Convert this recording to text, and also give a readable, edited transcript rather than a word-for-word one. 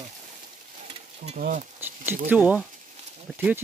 Tsis txuj, thiab.